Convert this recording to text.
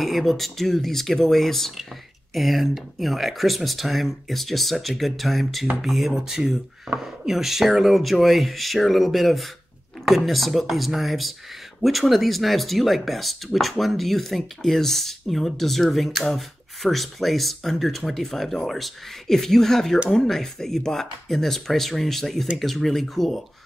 Able to do these giveaways, and you know, at Christmas time, it's just such a good time to be able to, you know, share a little joy, share a little bit of goodness about these knives. Which one of these knives do you like best? Which one do you think is, you know, deserving of first place under $25? If you have your own knife that you bought in this price range that you think is really cool,